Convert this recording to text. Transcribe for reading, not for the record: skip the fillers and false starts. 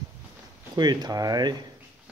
柜台。